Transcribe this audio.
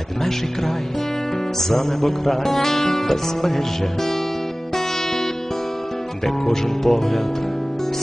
Ведмежий край, за небо край безмежжя, де кожен погляд.